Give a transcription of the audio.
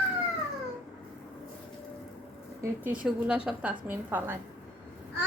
এই টিস্যুগুলো সব তাসমিন ফালায়।